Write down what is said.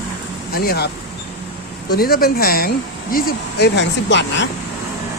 อันนี้ครับ ตัวนี้จะเป็นแผง 20เอ้ยแผง 10 วัตต์นะ